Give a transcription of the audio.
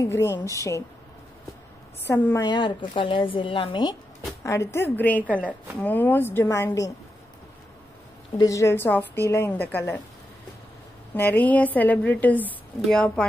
Green shade. செம்மையாக இருக்குது colours எல்லாமே. அடுத்து grey colour, most demanding digital சாஃப்டியில் இந்த கலர். நிறைய செலிப்ரிட்டிஸ் வியர்.